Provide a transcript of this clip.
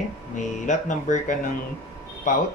May lot number ka ng pouch.